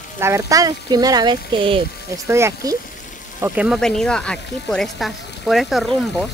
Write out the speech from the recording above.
La verdad es primera vez que estoy aquí o que hemos venido aquí por estos rumbos.